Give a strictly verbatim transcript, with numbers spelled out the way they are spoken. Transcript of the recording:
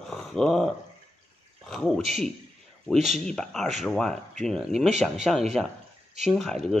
核核武器，维持一百二十万军人。你们想象一下，青海这个。